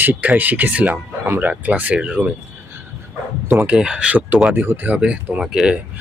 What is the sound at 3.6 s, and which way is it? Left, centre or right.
Speech, centre.